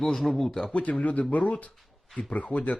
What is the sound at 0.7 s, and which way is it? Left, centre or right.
Speech, left.